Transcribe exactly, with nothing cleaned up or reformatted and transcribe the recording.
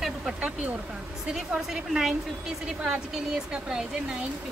का दुपट्टा प्योर का, सिर्फ और सिर्फ नाइन फिफ्टी, सिर्फ आज के लिए इसका प्राइस है नाइन।